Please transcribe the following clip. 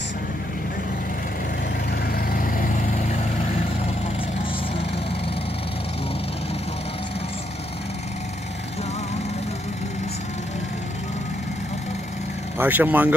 Akşam mangal.